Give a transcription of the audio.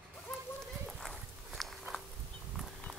Well, take one of these.